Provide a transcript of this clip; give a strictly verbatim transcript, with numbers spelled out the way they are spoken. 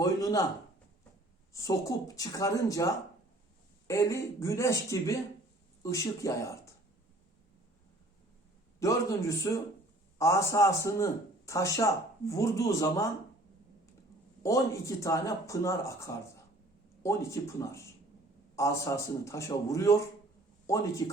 Boynuna sokup çıkarınca eli güneş gibi ışık yayardı. Dördüncüsü, asasını taşa vurduğu zaman on iki tane pınar akardı. on iki pınar. Asasını taşa vuruyor, on iki.